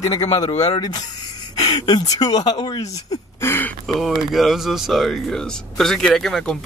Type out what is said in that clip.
Tiene que madrugar ahorita. In 2 hours. Oh my God, I'm so sorry, girls. Pero sí quería que me acompañe.